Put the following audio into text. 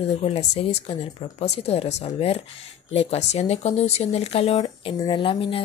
Introdujo las series con el propósito de resolver la ecuación de conducción del calor en una lámina.